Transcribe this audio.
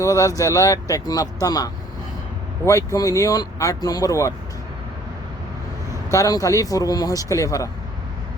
কক্সবাজার জেলা, টেকনাফ থানা, হোয়াইক্যং ইউনিয়ন, 8 নম্বর ওয়ার্ড, কারেনখালী, পূর্ব মহেশখালী পাড়া।